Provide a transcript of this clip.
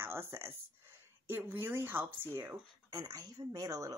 Analysis. It really helps you. And I even made a little